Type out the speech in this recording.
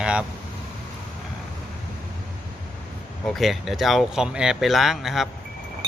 นะครับ โอเค เดี๋ยวจะเอาคอมแอร์ไปล้างนะครับ